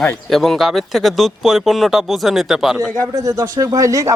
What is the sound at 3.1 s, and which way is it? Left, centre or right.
Speech, right.